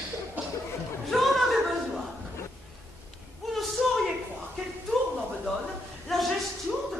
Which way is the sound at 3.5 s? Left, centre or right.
Centre.